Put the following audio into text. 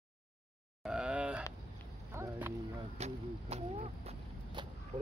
何が来るかな。